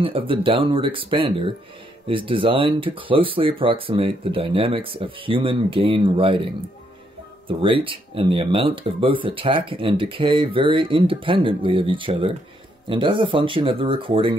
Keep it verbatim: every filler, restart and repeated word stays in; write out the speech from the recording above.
Of the downward expander is designed to closely approximate the dynamics of human gain riding. The rate and the amount of both attack and decay vary independently of each other, and as a function of the recording.